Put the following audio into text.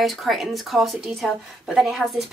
Creating this corset detail, but then it has this